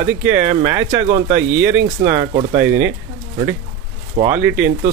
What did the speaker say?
ಅದಕ್ಕೆ ಮ್ಯಾಚ್ ಆಗುವಂಥ ಇಯರಿಂಗ್ಸ್ನ ಕೊಡ್ತಾ ಇದ್ದೀನಿ ನೋಡಿ. ಕ್ವಾಲಿಟಿ ಅಂತೂ.